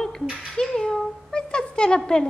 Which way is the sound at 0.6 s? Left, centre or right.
Centre.